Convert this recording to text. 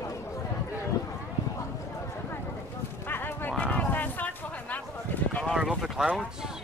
Wow. Car above the clouds.